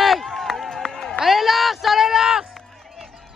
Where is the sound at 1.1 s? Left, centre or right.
Centre.